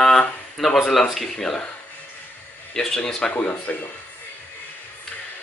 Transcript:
Nowozelandzkich chmielach. Jeszcze nie smakując tego.